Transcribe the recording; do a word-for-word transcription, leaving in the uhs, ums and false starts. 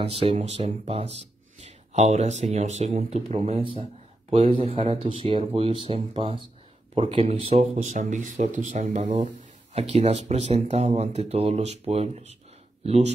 Descansemos en paz. Ahora, Señor, según tu promesa, puedes dejar a tu siervo irse en paz, porque mis ojos han visto a tu Salvador, a quien has presentado ante todos los pueblos, luz.